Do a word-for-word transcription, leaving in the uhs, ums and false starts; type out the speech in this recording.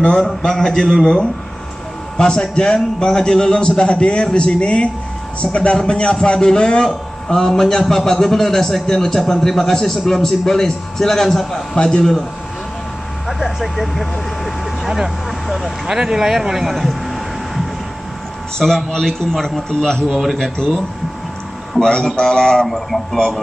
Gubernur Bang Haji Lulung, Pak Sekjen Bang Haji Lulung sudah hadir di sini. Sekedar menyapa dulu, uh, menyapa Pak Gubernur dan Sekjen, ucapan terima kasih sebelum simbolis. Silakan sapa Pak Haji Lulung. Ada Sekjen. Ada. Ada di layar paling atas. Assalamualaikum warahmatullahi wabarakatuh. Waalaikumsalam warahmatullahi wabarakatuh.